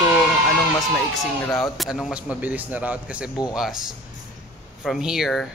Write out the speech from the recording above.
Kung anong mas maiksing route, anong mas mabilis na route kasi bukas from here.